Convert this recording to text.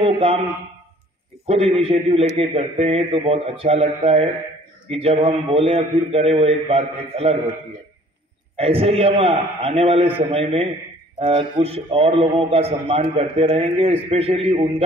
वो काम खुद इनिशिएटिव लेके करते हैं तो बहुत अच्छा लगता है कि जब हम बोलें और फिर करें, वो एक बात एक अलग होती है। ऐसे ही हम आने वाले समय में कुछ और लोगों का सम्मान करते रहेंगे, स्पेशली उनका।